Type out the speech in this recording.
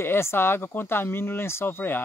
Essa água contamina o lençol freático.